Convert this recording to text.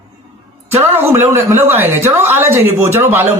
ကျွန်တော်တို့အခုမလုပ်နဲ့မလုပ်ကြရင်လေကျွန်တော်အားလက်ချိန်တွေပို့ကျွန်တော်ဘာလုပ်